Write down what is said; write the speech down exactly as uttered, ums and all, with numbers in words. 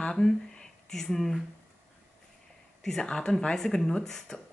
Haben diesen, diese Art und Weise genutzt.